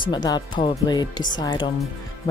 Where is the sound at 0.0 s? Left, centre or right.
Centre.